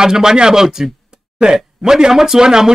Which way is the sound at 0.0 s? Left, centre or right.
Centre.